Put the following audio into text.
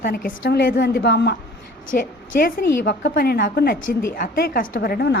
తనకిష్టం లేదు అంది బామ్మ. చేసిన ఈ ఒక్క పని నాకు నచ్చింది. అత్తయ్య కష్టపడడం.